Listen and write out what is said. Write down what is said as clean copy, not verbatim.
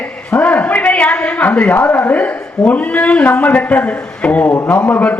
3 பேர் யார் தெரியுமா? அந்த யார் யாரு? ஒண்ணு நம்ம வெட்டது. ஓ, நம்ம.